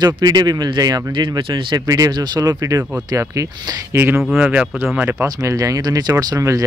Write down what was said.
जो PDF भी मिल जाएगी आपने, जिन बच्चों जैसे PDF जो सोलो PDF होती है आपकी इग्नू में भी आपको जो हमारे पास मिल जाएंगी, तो नीचे व्हाट्सएप मिल जाएगी।